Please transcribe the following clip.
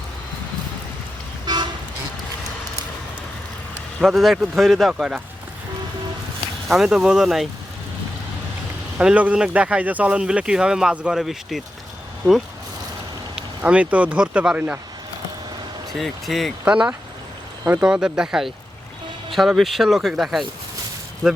ভাতিজা একটু ধরে দাও কয়টা, আমি তো বোঝো নাই। আমি লোকজনকে দেখাই যে চলন বিলে কিভাবে মাছ গড়ে বৃষ্টিত। আমি তো ধরতে পারি না। ঠিক ঠিক। তা না, আমি তোমাদের দেখাই, সারা বিশ্বের লোকে দেখাই। যে।